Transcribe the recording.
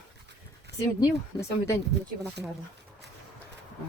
7 днів, на сьомий день вночі вона померла.